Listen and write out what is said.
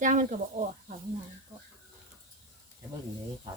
จ้ามันก็บอกออกเขาข้างในก็ จะเบิ่งเลยเขา